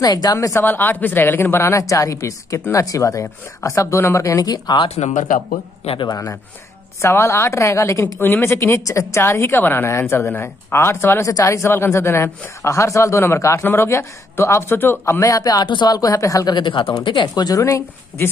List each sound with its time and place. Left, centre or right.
0.0 s speech: left
0.4 s speech: left
0.7 s speech: left
7.0 s speech: left
11.2 s speech: left
15.1 s speech: left
15.7 s speech: left
16.0 s speech: left
16.5 s speech: left
17.0 s speech: left
17.6 s speech: left